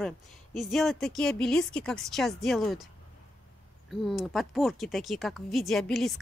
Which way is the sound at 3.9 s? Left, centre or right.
Centre.